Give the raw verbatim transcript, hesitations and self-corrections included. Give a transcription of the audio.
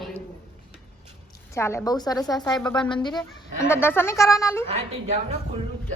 ચાલે, બહુ સરસ આ સાંઈ બાબાના મંદિરે અંદર દર્શન નહીં કરવાના લી? હા, તે જાવ ને, ખુલ્લું જ.